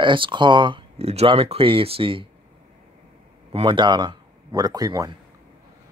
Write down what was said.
It's called You Drive Me Crazy from Madonna. What a quick one.